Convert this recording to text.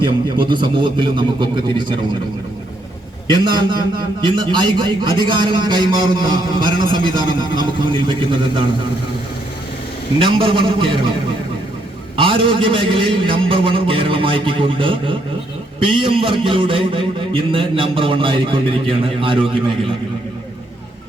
പൊതുസമൂഹത്തിലും നമുക്കൊക്കെ തിരിച്ചറിവുണ്ട്. എന്നാൽ ഇന്ന് അധികാരം കൈമാറുന്ന ഭരണ സംവിധാനം നമുക്ക് മുന്നിൽ വെക്കുന്നത് എന്താണ്? നമ്പർ 1 കേരളം. ആരോഗ്യ മേഖലയിൽ നമ്പർ 1 കേരളമാക്കിക്കൊണ്ട് PM വർക്കിലൂടെ ഇന്ന് നമ്പർ 1 ആയിക്കൊണ്ടിരിക്കുകയാണ് ആരോഗ്യ മേഖല.